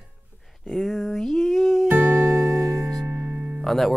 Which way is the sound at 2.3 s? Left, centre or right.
Centre.